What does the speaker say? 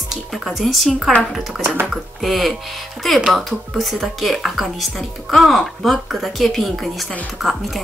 き。だから全身カラフルとかじゃなくって、例えばトップスだけ赤にしたりとか、バッグだけピンクにしたりとかみたい。